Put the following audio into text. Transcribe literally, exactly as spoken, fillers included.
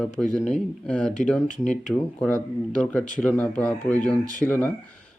প্রয়োজন নেই। Didn't need to, করার দরকার ছিল না বা প্রয়োজন ছিল না।